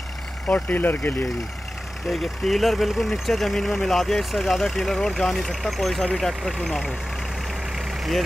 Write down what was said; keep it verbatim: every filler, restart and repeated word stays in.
और टीलर के लिए भी। देखिए टीलर बिल्कुल नीचे ज़मीन में मिला दिया, इससे ज़्यादा टीलर और जा नहीं सकता, कोई सा भी ट्रैक्टर क्यों ना हो। ये।